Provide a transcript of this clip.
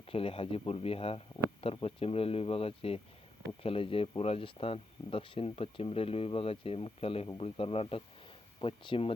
मुख्यालय हाजीपूर, बिहार. उत्तर पश्चिम रेल्वे विभागाचे मुख्यालय जयपूर, राजस्थान. दक्षिण पश्चिम रेल्वे विभागाचे मुख्यालय हुबळी, कर्नाटक. पश्चिम.